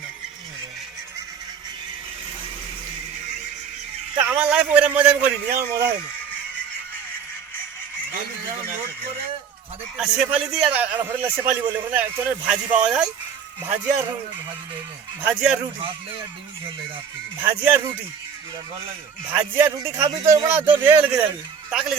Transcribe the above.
তা আমার লাইফ ওইরকম মজা আমি করিনি, আমার মজা হয়নি। আর শেফালি দিয়ে আর হোটেলে শেফালি বলে ওখানে এক ধরনের ভাজি পাওয়া যায়, ভাজি আর রুটি, ভাজি আর রুটি, ভাজি আর রুটি, ভাজি আর রুটি খাবি তোর মানে তোর রে লেগে যাবে, তাক লেগে।